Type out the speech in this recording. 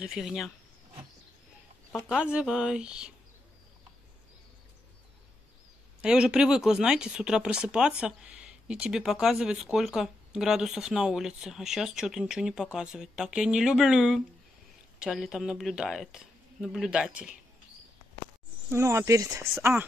За фигня? Показывай. А я уже привыкла, знаете, с утра просыпаться и тебе показывать, сколько градусов на улице. А сейчас что-то ничего не показывает. Так я не люблю. Чарли там наблюдает. Наблюдатель. Ну, а перед...